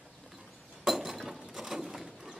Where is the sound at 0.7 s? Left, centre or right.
Centre.